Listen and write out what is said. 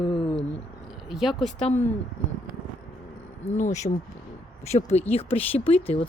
Якось там, ну, щоб їх прищепити, от.